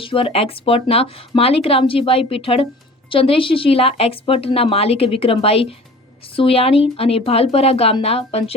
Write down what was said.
એક્સપોર્ટના માલિક રામજીભાઈ પીઠડ, ચંદ્રેશ શીલા એક્સપર્ટના માલિક વિક્રમભાઈ સુયાણી અને ભાલપરા ગામના પંચાયત.